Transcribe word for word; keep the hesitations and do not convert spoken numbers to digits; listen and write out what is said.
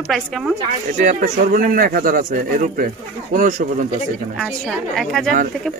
Price কেমন? এটা আপনার সর্বনিম্ন এক হাজার আছে, এর উপরে পনেরোশো পর্যন্ত আছে এখানে। আচ্ছা, এক হাজার থেকে।